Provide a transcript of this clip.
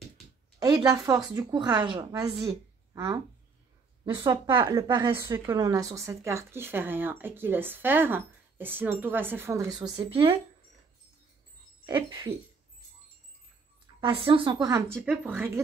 Ayez de la force, du courage, vas-y. Hein. Ne sois pas le paresseux que l'on a sur cette carte qui fait rien et qui laisse faire. Et sinon, tout va s'effondrer sous ses pieds. Et puis, patience encore un petit peu pour régler.